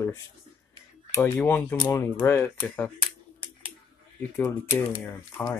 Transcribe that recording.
But you want them only red because you can only get in your empire.